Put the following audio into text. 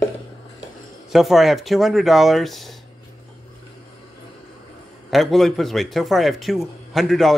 So far I have $200. Well, let me put it this way. So far I have $200